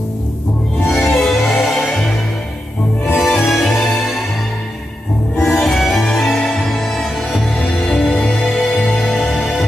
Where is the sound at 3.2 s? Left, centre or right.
Centre.